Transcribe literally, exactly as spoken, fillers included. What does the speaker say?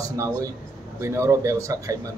Nawi buino oro bebsa khaimano.